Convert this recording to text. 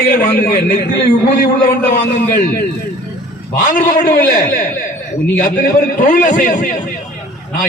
வாங்குங்க, நெத்தில விபூதி உள்ளவன்ட்ட வாங்குங்கள். வாங்குறது மட்டும் இல்ல, நீங்க அத்தனை பேரும் தொழிலை செய்யணும். நான்.